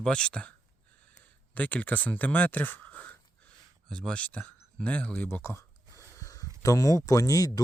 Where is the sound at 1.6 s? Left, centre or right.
Left.